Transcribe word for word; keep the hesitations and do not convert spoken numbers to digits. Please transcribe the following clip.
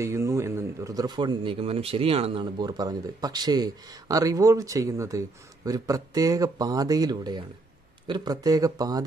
ചെയ്യുന്നു എന്ന റുദർഫോർഡിന്റെ നിഗമനം ശരിയാണെന്നാണ് ബോർ പറഞ്ഞത്. പക്ഷേ ആ റിവോൾവ് ചെയ്യുന്നത് ഒരു പ്രത്യേക പാതയിലൂടെയാണ്, ഒരു പ്രത്യേക പാത.